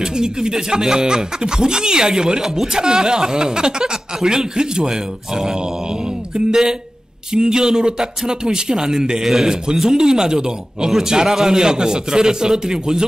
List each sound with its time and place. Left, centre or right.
0.0 s speech: centre